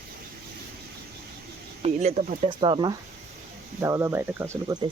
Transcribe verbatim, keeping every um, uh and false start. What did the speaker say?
నీళ్ళైతే పట్టేస్తా ఉన్నా. దవద బయట కసులు కొట్టేసి.